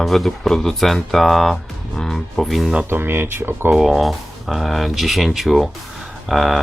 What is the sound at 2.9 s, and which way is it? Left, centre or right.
Speech, right.